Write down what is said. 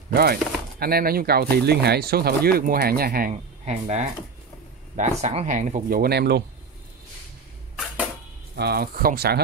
Rồi, anh em nào nhu cầu thì liên hệ số điện thoại bên dưới được mua hàng nha. Hàng đã sẵn hàng để phục vụ anh em luôn. Không sợ hết.